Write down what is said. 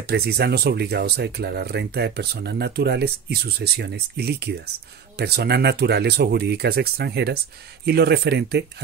Precisan los obligados a declarar renta de personas naturales y sucesiones ilíquidas, personas naturales o jurídicas extranjeras y lo referente a